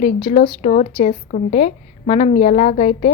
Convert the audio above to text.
ఫ్రిడ్జ్లో స్టోర్ చేసుకుంటే మనం ఎలాగైతే.